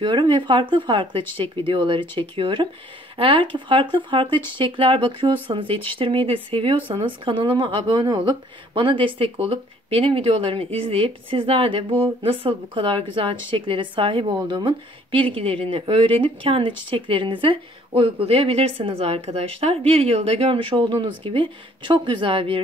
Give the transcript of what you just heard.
Ve farklı farklı çiçek videoları çekiyorum. Eğer ki farklı farklı çiçekler bakıyorsanız, yetiştirmeyi de seviyorsanız kanalıma abone olup bana destek olup benim videolarımı izleyip sizler de bu nasıl bu kadar güzel çiçeklere sahip olduğumun bilgilerini öğrenip kendi çiçeklerinize uygulayabilirsiniz arkadaşlar. Bir yılda görmüş olduğunuz gibi çok güzel bir